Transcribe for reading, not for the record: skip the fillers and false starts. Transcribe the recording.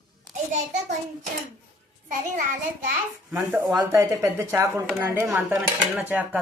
ఇదైతే కొంచెం సరిగా రాలేదు గాయ్స్. మనతో వాళ్ళతో అయితే పెద్ద చాకు ఉంటుందండి, మనతో చిన్న చాకు.